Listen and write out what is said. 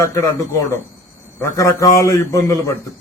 అక్కడ అడ్డుకోవడం, రకరకాల ఇబ్బందులు.